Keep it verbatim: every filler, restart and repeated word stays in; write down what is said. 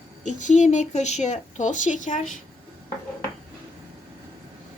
iki yemek kaşığı toz şeker.